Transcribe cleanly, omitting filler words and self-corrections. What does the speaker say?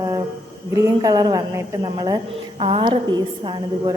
Green colour വന്നിട്ട് നമ്മൾ 6 പീസാണ് ഇതുപോലെ.